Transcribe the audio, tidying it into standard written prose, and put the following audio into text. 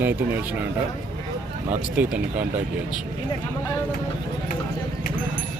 అయితే నేర్చినాయంట. నచ్చితే ఇతన్ని కాంటాక్ట్ చేయొచ్చు.